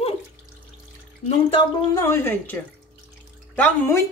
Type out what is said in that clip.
Não tá bom não, gente. Tá muito.